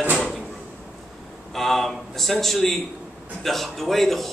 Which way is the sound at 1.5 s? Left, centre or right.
Centre.